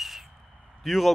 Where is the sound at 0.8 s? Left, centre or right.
Centre.